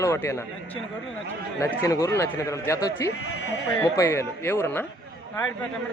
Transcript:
ఒకటేనా? నచ్చిన గొర్రెలు, నచ్చిన పిల్లలు. జత వచ్చి 30,000. ఏ ఊరన్నా?